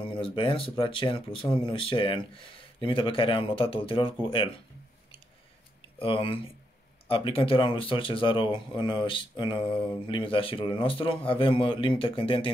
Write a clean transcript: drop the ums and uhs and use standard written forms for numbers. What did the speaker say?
Minus Bn supra Cn plus 1 minus Cn, limita pe care am notat-o ulterior cu L. Aplicând teoremul lui Stolz-Cesaro în limita șirului nostru, avem limită când n.